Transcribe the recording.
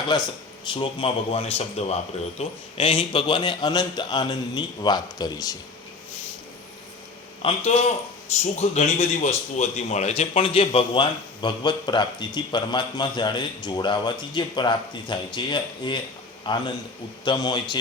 આગલા શ્લોકમાં ભગવાને શબ્દ વાપર્યો હતો, એ અહીં ભગવાને અનંત આનંદની વાત કરી છે. આમ તો સુખ ઘણી બધી વસ્તુઓથી મળે છે, પણ જે ભગવાન ભગવત પ્રાપ્તિથી, પરમાત્મા જોડે જોડાવાથી જે પ્રાપ્તિ થાય છે એ આનંદ ઉત્તમ હોય છે.